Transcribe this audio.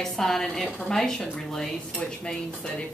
Sign an information release, which means that if